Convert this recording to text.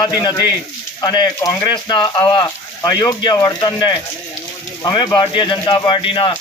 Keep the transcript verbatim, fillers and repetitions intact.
નથી અને કોંગ્રેસના આવા અયોગ્ય વર્તનને અમે ભારતીય જનતા પાર્ટીના.